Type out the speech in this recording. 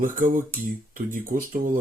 Легковики тоді коштували.